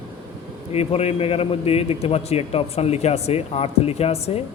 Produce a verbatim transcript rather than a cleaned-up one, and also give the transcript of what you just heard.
এরপরে মেগারের মধ্যে দেখতে পাচ্ছি একটা অপশান লিখে আছে, আর্থ লিখে আছে।